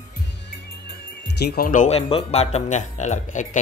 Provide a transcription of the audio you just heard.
Chuyển khoản đủ em bớt 300 ngàn. Đây là cây.